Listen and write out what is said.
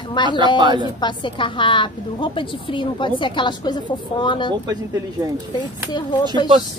Mais leve, pra secar rápido. Roupa de frio não pode ser aquelas coisas fofonas. Roupas inteligentes. Tem que ser roupas... Tipo.